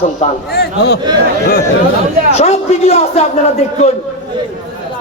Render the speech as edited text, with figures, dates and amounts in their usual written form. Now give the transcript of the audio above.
সন্তান। সব ভিডিও আছে, আপনারা দেখুন।